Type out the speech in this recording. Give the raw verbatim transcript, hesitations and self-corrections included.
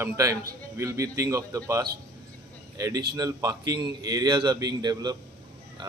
Sometimes will be thing of the past. Additional parking areas are being developed.